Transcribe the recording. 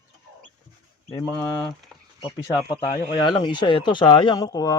May mga papisa pa tayo. Kaya lang isa ito, sayang oh.